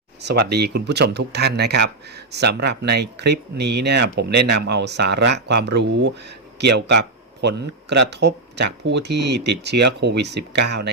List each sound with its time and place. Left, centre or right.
0.2 s speech: right